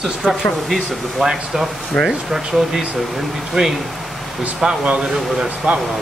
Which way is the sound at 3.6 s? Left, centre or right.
Right.